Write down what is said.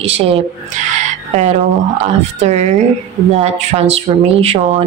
Isip. Pero after that transformation,